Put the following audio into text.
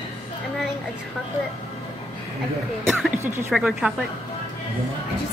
I'm having a chocolate ice cream. Is it just regular chocolate?